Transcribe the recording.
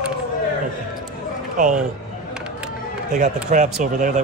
Oh, they got the craps over there that